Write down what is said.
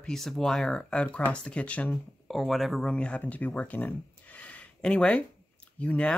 Piece of wire out across the kitchen or whatever room you happen to be working in. Anyway, you now